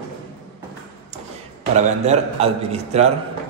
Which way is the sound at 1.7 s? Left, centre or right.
Centre.